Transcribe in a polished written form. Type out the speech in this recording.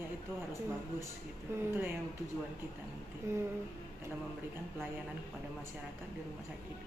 Itu harus bagus gitu. Itulah yang tujuan kita nanti dalam memberikan pelayanan kepada masyarakat di rumah sakit.